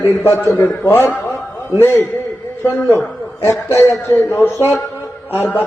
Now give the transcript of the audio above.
নির্বাচনের পর নেই, শূন্য। একটাই আছে নওশাদ, আর।